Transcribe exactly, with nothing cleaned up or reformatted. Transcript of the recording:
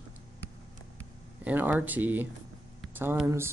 N R T times.